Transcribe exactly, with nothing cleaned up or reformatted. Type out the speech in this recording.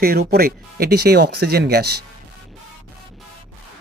এর উপরে, এটি সেই অক্সিজেন গ্যাস।